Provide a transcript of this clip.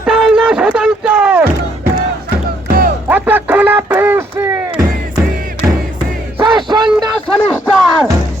না স্বতন্ত্র, অধ্যক্ষ না ভিসি, সেশন না সেমিস্টার।